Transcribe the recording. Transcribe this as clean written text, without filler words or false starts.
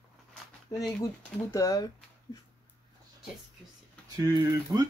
Tenez, goûtage. Qu'est-ce que c'est? Tu goûtes?